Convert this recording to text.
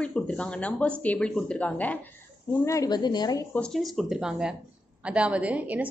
கொடுத்துருக்காங்க, numbers table கொடுத்துருக்காங்க. முன்னாடி வந்து நிறைய கொஸ்டின்ஸ் கொடுத்துருக்காங்க. அதாவது என்ன?